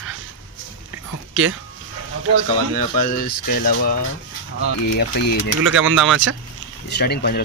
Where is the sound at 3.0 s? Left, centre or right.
Left.